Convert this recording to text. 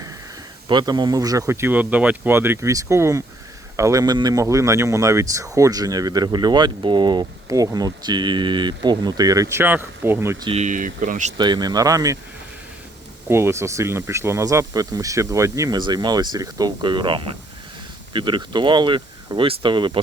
Поэтому ми вже хотіли віддавати квадрик військовим, але ми не могли на ньому навіть сходження відрегулювати, бо погнутий рычаг, погнуті кронштейни на рамі, колесо сильно пішло назад, поэтому ще 2 дні ми займалися рихтовкою рами. Підрихтували, виставили.